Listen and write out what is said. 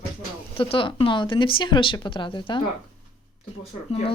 То, ну, але ти не всі гроші потратив, так? Так. Типу 45. Ну,